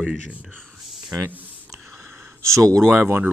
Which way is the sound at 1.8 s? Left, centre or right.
Right.